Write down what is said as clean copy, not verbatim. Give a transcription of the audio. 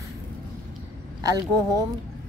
I'll go home.